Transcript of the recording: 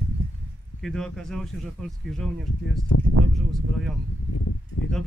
Kiedy okazało się, że polski żołnierz jest dobrze uzbrojony i dobrze